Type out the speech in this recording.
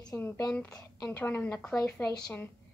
Bent and turning the clay facing.